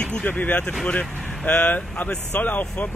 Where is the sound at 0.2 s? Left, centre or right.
Left.